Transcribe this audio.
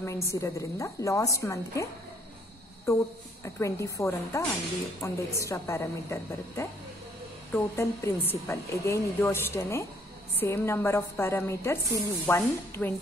ಇರೋದ್ರಿಂದ ಲಾಸ್ಟ್ ಮಂತ್ಗೆ 24 ಅಂತ ಅಲ್ಲಿ ಒಂದು ಎಕ್ಸ್ಟ್ರಾ ಪ್ಯಾರಾಮೀಟರ್ ಬರುತ್ತೆ. Total principal, again ಇದು ಅಷ್ಟೇ, same number of parameters. ಇಲ್ಲಿ 1 20.